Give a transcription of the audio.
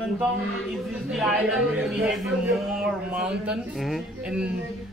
Antão is the island we have more mountains and.